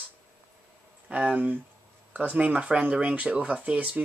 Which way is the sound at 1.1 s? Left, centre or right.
Right.